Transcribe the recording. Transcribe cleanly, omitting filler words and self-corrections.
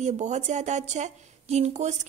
लिए बहुत ज़्यादा अच्छा है। जिनको।